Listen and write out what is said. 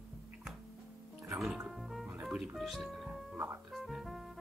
ラム肉もね、ブリブリしててね、うまかったですね。